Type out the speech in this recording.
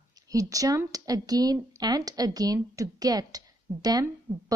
He jumped again and again to get them.